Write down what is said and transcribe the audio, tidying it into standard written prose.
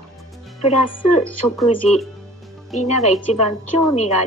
プラス食事、みんなが一番興味があ